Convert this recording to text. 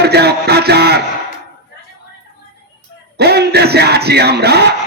যে অত্যাচার, কোন দেশে আছি আমরা?